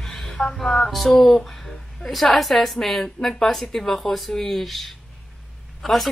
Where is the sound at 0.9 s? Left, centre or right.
Centre.